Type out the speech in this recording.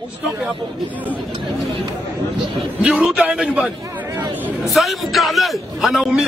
Usitoke hapo. Ndio Ruto aende nyumbani. Sasa Mkale anaumia.